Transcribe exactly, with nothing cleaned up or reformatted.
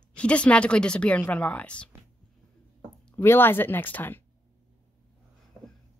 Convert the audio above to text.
He just magically disappeared in front of our eyes. Realize it next time.